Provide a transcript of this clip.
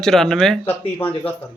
94 31571۔